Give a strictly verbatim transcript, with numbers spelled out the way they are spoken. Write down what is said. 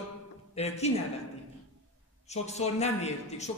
Kinevetik, sokszor nem értik, sokszor.